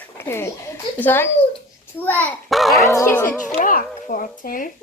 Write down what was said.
Okay. Is that? Truck. That's just a truck, Fortin.